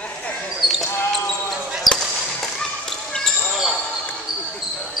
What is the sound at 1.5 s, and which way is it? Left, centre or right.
Basketball bounce, centre.